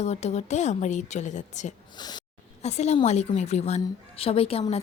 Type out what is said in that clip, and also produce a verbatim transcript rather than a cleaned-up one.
করতে করতে আমার ঈদ চলে যাচ্ছে। আসসালামু আলাইকুম এভরিওয়ান, সবাই কেমন?